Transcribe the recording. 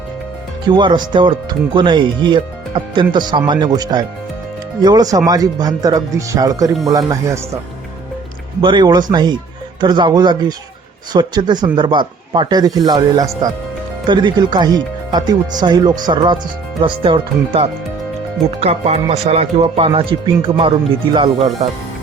किंवा रस्त्यावर थुंकू नये ही एक अत्यंत सामान्य गोष्ट आहे. एवढं सामाजिक भान तर अगदी शाळकरी मुलांनाही असतं. बरं, एवढंच नाही तर जागोजागी स्वच्छतेसंदर्भात पाट्या देखील लावलेल्या असतात. तरी देखील काही अतिउत्साही लोक सर्रास रस्त्यावर थुंकतात. गुटखा, पान मसाला किंवा पानाची पिंक मारून भीती लाल करतात.